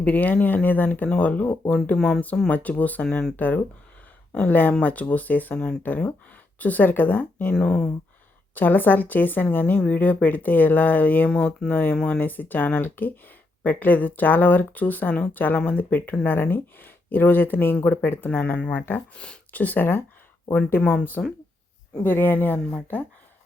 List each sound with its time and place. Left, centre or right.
0.0 s a woman's voice: left
1.0 s speech: centre
1.3 s a woman's voice: left
2.0 s speech: centre
2.5 s a woman's voice: left
5.5 s speech: centre
5.8 s a woman's voice: left
7.5 s speech: centre
8.5 s a woman's voice: left
11.9 s speech: centre
12.2 s a woman's voice: left
18.3 s a woman's voice: left
19.1 s speech: centre
19.5 s speech: left